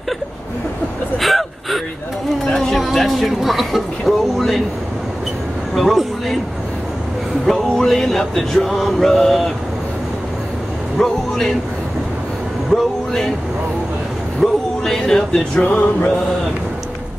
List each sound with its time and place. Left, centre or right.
1.1 s gasp: centre
2.4 s music: centre
2.8 s a sound: centre
5.8 s speech: centre
7.4 s music: centre
11.0 s music: centre
12.7 s speech: centre
14.4 s speech: centre
15.6 s music: left